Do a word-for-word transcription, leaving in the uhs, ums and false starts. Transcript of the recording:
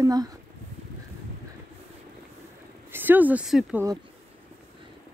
Все засыпало.